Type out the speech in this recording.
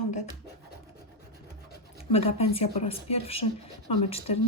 Mega pensja po raz pierwszy. Mamy 14.